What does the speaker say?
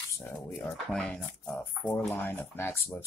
So we are playing a 4 line of Maxilos